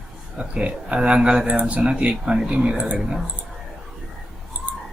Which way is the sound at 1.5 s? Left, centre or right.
Right.